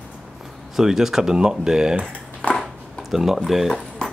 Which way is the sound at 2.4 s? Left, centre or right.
Centre.